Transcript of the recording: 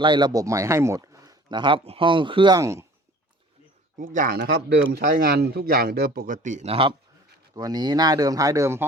ไล่ระบบใหม่ให้หมดนะครับ ห้องเครื่อง ทุกอย่างนะครับ เดิมใช้งานทุกอย่างเดิมปกตินะครับ ตัวนี้หน้าเดิมท้ายเดิมห้อง